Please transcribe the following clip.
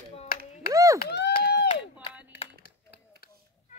Woo!